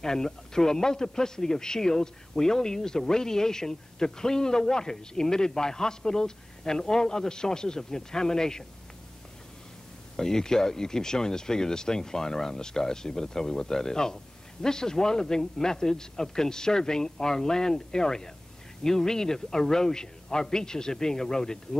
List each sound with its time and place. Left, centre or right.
0.0 s speech: centre
10.1 s speech: centre